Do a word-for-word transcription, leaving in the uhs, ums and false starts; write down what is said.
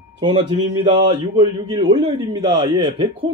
좋은 아침입니다. 유월 육일 월요일입니다. 예, 백호.